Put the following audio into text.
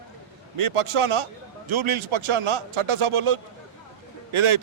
మీ పక్షాన, జూబ్లీహిల్స్ పక్షాన చట్టసభల్లో ఏదైతే.